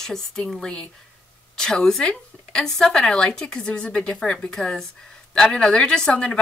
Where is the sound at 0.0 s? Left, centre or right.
Centre.